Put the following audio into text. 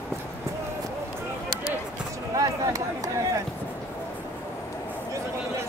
ナイスナイスナイス。